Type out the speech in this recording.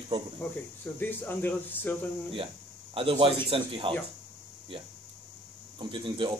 Programming. Okay, so this under certain... Yeah. Otherwise it's NP hard. Yeah. Yeah. Computing the